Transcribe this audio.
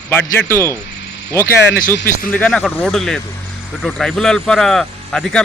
Budget okay అని చూపిస్తుంది కానీ అక్కడ రోడ్డు లేదు. ఇటు ట్రైబల్ వెల్ఫేర్ అధికారులు.